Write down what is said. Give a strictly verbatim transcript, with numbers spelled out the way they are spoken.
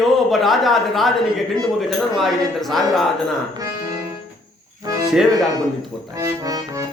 ಒಬ್ಬ ರಾಜ ರಾಜನಿಗೆ ಗಂಡು ಮಗ ಜನನವಾಗಿದೆ ಅಂದರೆ ಸಾವಿರಾರು ಜನ ಸೇವೆಗಾಗಿ ಬಂದು ನಿಂತ್ಕೊತಾರೆ.